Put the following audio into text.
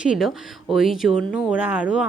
ছিল, ওই জন্য ওরা আরও।